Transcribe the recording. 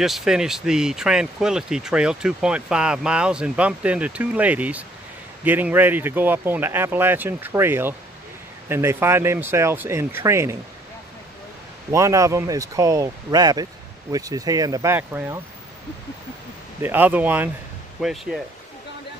Just finished the Tranquility Trail, 2.5 miles, and bumped into two ladies getting ready to go up on the Appalachian Trail, and they find themselves in training. One of them is called Rabbit, which is here in the background. The other one, where's she at?